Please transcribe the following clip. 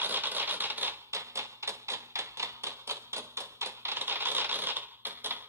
(no speech)